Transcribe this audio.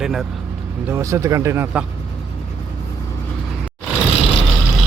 Container இந்த வருஷத்து container தான்.